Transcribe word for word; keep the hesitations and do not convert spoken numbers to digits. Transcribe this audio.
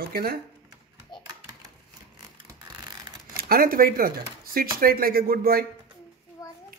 ఓకేనా? Anant, wait Raja, sit straight like a good boy.